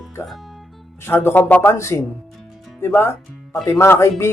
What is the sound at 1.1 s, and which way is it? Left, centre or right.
Speech, left.